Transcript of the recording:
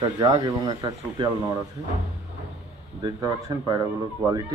একটা জাগ এবং একটা চুটিয়াল নর আছে। দেখতে পাচ্ছেন পায়রাগুলোর কোয়ালিটি।